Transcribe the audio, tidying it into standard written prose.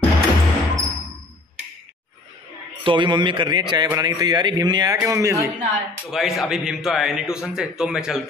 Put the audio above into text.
तो अभी मम्मी कर रही है चाय बनाने की तैयारी। भीम नहीं आया क्या मम्मी अभी? तो गाइस अभी भीम तो आया नहीं ट्यूशन से, तो मैं चलता।